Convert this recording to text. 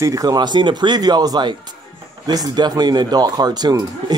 Because when I seen the preview, I was like, this is definitely an adult cartoon.